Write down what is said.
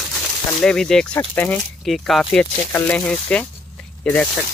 कल्ले भी देख सकते हैं कि काफ़ी अच्छे कल्ले हैं इसके, ये देख सकते।